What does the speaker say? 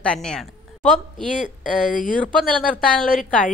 തന്നെയാണ്. അപ്പം ഈ ഈർപ്പം നിലനിർത്താനുള്ള ഒരു കഴിവ്.